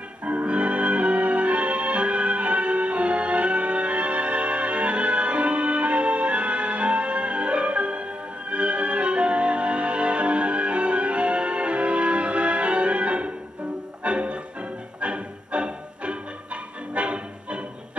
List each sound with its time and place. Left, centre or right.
0.2 s music: right